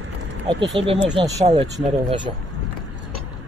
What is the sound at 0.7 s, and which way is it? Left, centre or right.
Speech, right.